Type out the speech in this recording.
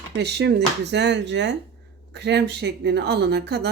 Ve şimdi güzelce krem şeklini alana kadar.